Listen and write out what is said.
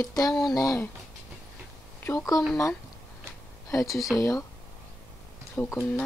때문에 조금만 해주세요. 조금만.